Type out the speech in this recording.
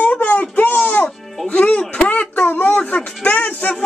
Oh my God! You picked the most expensive.